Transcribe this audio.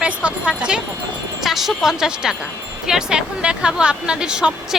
Price কত থাকছে? 450 টাকা। ভিউয়ার্স, এখন দেখাবো আপনাদের সবচেয়ে